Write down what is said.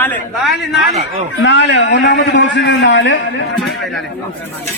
4. ഒന്നാമത്തെ ബോക്സിൽ നിന്ന് 4.